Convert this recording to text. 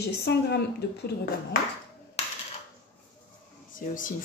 J'ai 100 g de poudre d'amande. C'est aussi une